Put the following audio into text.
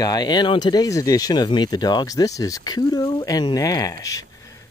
Guy, and on today's edition of Meet the Dogs, this is Kudo and Nash.